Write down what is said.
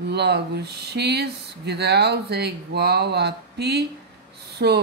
Logo, x graus é igual a π sobre